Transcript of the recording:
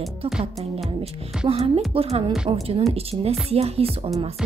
Tokat'tan gelmiş. Muhammed Burhan'ın ovcunun içinde siyah his olması.